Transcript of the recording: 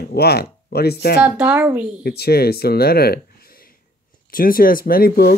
What? What is that? Sadari. 그치, it's a letter. 준수 has many books.